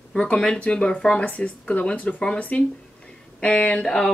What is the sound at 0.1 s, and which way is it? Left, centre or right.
Speech, centre.